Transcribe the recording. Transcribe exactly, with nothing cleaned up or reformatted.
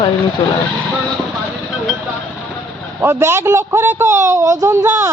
গাড়ি নিয়ে চলে আসছে। ও ব্যাগ লক্ষ্য রেখো, ওজন যা।